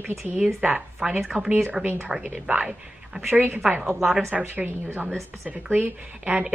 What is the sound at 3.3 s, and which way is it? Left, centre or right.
Speech, right.